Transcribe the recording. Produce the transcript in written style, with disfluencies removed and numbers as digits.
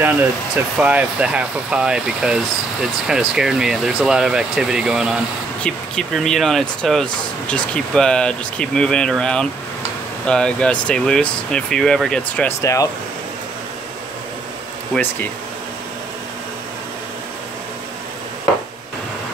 Down to 5, the half of high, because it's kind of scared me. There's a lot of activity going on. Keep your meat on its toes. Just keep moving it around. You gotta stay loose. And if you ever get stressed out, whiskey.